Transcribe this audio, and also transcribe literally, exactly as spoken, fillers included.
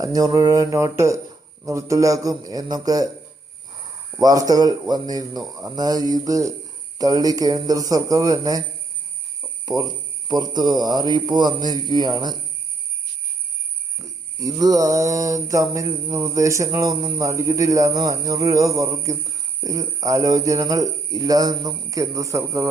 അഞ്ഞൂറ് രൂപ നോട്ട് നിർത്തലാക്കും എന്നൊക്കെ വാർത്തകൾ വന്നിരുന്നു. എന്നാൽ ഇത് തള്ളി കേന്ദ്ര സർക്കാർ തന്നെ പുറത്ത് അറിയിപ്പ് വന്നിരിക്കുകയാണ്. ഇത് തമ്മിൽ നിർദ്ദേശങ്ങളൊന്നും നൽകിയിട്ടില്ലെന്നും അഞ്ഞൂറ് രൂപ കുറയ്ക്കുന്നതിൽ ആലോചനകൾ ഇല്ലെന്നും കേന്ദ്ര സർക്കാർ.